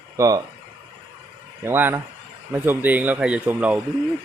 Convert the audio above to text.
ก็ อย่างว่าเนาะไม่ชมตัวเองแล้วใครจะชมเรา